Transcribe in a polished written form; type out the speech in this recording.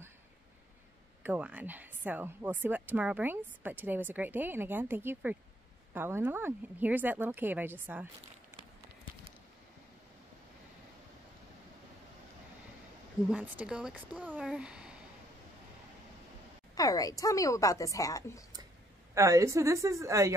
go on. So we'll see what tomorrow brings, but today was a great day. And again, thank you for following along. And here's that little cave I just saw. Who wants to go explore? All right, tell me about this hat. So this is a